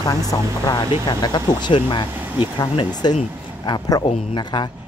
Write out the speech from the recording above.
ครั้งสองคราด้วยกัน แล้วก็ถูกเชิญมาอีกครั้งหนึ่ง ซึ่งพระองค์นะคะ